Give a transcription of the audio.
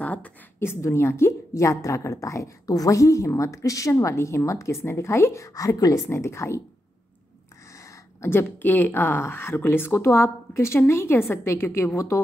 साथ इस दुनिया की यात्रा करता है। तो वही हिम्मत, क्रिश्चियन वाली हिम्मत किसने दिखाई? हरकुलिस ने दिखाई। जबकि हरकुलिस को तो आप क्रिश्चियन नहीं कह सकते क्योंकि वो तो